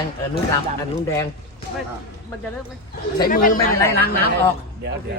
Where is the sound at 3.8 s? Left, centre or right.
Centre.